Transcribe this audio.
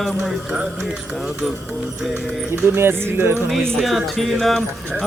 কি দুনিয়া ছিল এখন হইছে। ছিলাম।